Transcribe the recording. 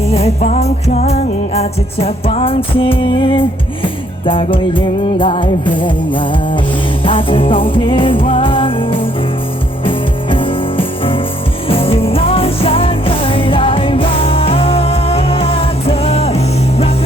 ในบางครั้งอาจจะเจ็บบางที แต่ก็ยิ้มได้เรื่อยมา อาจจะต้องผิดหวัง อย่างน้อยฉันเคยได้รักเธอรัก